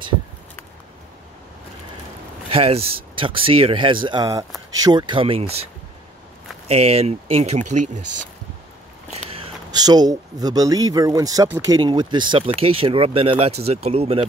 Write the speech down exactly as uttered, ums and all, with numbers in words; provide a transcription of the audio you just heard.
Has taqsir, has uh, shortcomings and incompleteness. So the believer, when supplicating with this supplication, رَبَّنَا لَا تُزِغْ قُلُوبَنَا.